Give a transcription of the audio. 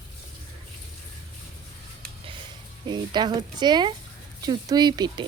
এইটা হচ্ছে চুতুই পিঠে।